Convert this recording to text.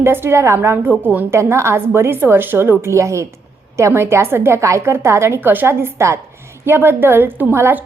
इंडस्ट्रीला रामराम ठोकून त्यांना आज बरीच वर्ष लोटली आहेत. त्यामुळे त्या सध्या काय करतात आणि कशा दिसतात याबद्दल तुम्हाला.